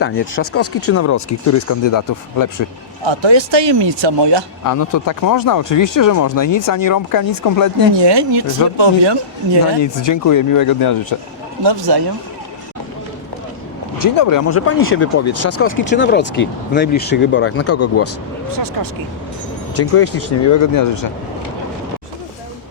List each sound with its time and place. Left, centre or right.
0.0 s speech: left
3.0 s speech: right
4.6 s speech: left
7.9 s speech: right
9.8 s speech: left
11.6 s speech: right
14.0 s speech: left
14.5 s speech: left
18.5 s speech: right
19.7 s speech: left